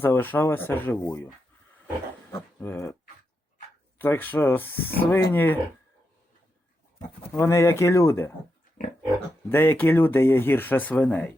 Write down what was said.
Залишалася живою. Так що свині, вони як і люди. Деякі люди є гірше свиней.